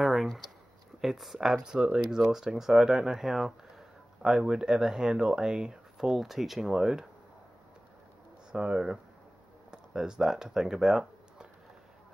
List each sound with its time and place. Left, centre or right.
0.0 s a sound: centre
1.0 s speech: centre
8.5 s speech: centre